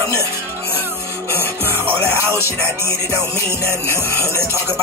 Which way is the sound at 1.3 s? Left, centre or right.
Right.